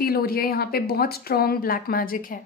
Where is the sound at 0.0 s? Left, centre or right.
Left.